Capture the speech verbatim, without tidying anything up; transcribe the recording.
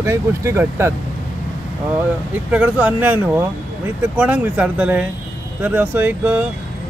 काही गोश्टी घडटात, एक प्रकारचो अन्याय न्हू हो, मागीर ते कोणाक विचारतले? तर असो एक.